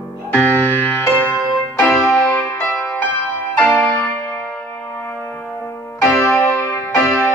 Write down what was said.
(no speech)